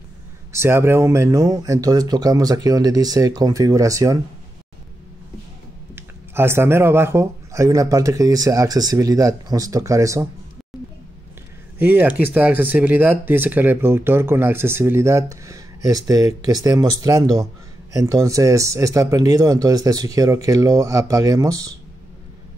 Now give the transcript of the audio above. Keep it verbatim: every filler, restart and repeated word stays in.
Se abre un menú, entonces tocamos aquí donde dice configuración. Hasta mero abajo hay una parte que dice accesibilidad. Vamos a tocar eso. Y aquí está accesibilidad. Dice que el reproductor con accesibilidad este, que esté mostrando. Entonces está prendido, entonces te sugiero que lo apaguemos.